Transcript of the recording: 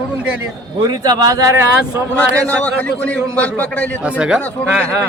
बोरीचा बाजार आहे आज सोमवार आहे, सकाळपासून येऊन बसलो. असं का? हा.